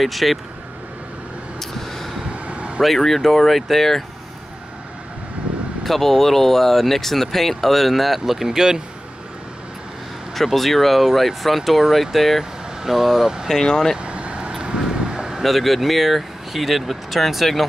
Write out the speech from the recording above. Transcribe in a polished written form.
Shape. Right rear door right there. Couple of little nicks in the paint. Other than that, looking good. 000 right front door right there. No auto ping on it. Another good mirror, heated with the turn signal.